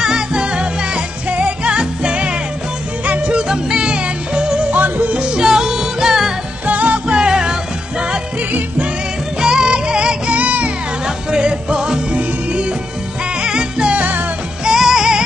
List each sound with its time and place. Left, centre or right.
0.0 s music: centre
4.7 s yodeling: right
5.1 s music: right
6.6 s music: right
7.1 s music: right
9.4 s music: centre
10.3 s music: right
11.2 s music: right
13.4 s music: right
13.9 s music: right
14.6 s music: centre